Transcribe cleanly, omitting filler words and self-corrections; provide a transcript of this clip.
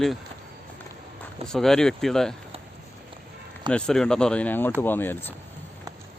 സ്വകാര്യ വ്യക്തിയുടെ നഴ്സറി ഉണ്ടെന്ന് പറഞ്ഞ് ഞാൻ അങ്ങോട്ട് പോകാമെന്ന് വിചാരിച്ചു.